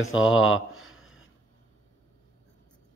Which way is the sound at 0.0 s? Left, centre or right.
Centre.